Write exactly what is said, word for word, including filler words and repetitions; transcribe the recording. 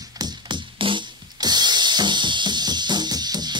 (no speech)